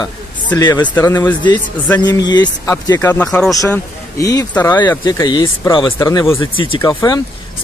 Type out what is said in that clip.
С левой стороны вот здесь, за ним есть аптека одна хорошая. И вторая аптека есть с правой стороны возле Сити Кафе.